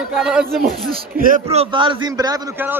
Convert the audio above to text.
Canal dos Irmãos Scribble. Reprovados em breve no canal.